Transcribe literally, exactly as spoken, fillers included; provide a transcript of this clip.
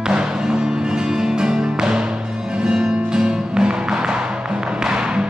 (no speech)